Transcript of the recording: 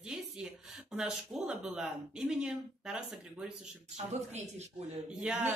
Здесь и у нас школа была имени Тараса Григорьевича Шевченко. А вы в третьей школе? Я